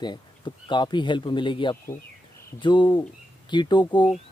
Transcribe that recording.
हैं तो काफ़ी हेल्प मिलेगी आपको। जो कीटों को